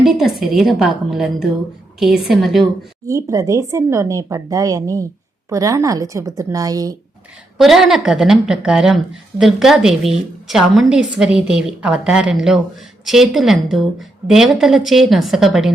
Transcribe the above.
ఖండిత శరీర భాగములందు కేశములు ఈ ప్రదేశంలోనే పడ్డాయని పురాణాలు చెబుతున్నాయి. పురాణ కథనం ప్రకారం దుర్గాదేవి చాముండేశ్వరీదేవి అవతారంలో చేతులందు దేవతలచే నొసగబడిన